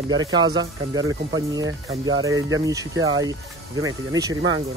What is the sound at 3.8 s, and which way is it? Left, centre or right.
Speech, centre.